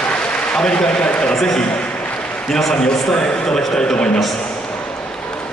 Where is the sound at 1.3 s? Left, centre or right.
Centre.